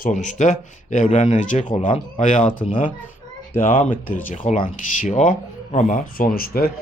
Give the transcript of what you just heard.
Sonuçta evlenecek olan, hayatını devam ettirecek olan kişi o. Ama sonuçta.